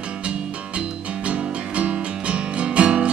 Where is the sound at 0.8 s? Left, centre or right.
Right.